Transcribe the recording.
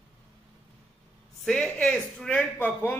Say a student performs